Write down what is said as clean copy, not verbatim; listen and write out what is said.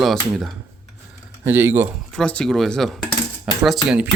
올라왔습니다. 이제 이거 플라스틱으로 해서, 플라스틱이 아닌.